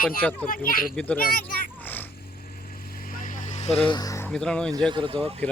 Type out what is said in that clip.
75 kilometre Bidar आहे आमचं. तर मित्रांनो, एन्जॉय करत जावा, फिरा.